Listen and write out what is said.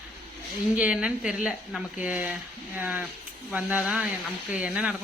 இங்கே என்னன்னு தெரில. நமக்கு வந்தால் தான் நமக்கு என்ன நடக்கும்.